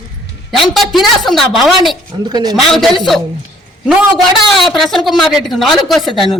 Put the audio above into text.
ఎంత తినేస్తుంది ఆ భవాని మాకు తెలుసు. నువ్వు కూడా ప్రసన్న కుమార్ రెడ్డికి నాలుగు కోసేదాన్ని.